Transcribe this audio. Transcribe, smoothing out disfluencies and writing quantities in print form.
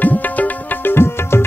(no speech)